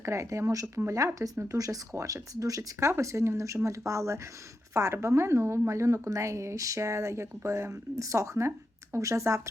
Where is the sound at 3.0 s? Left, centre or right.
Right.